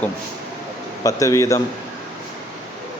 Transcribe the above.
10 വീതം.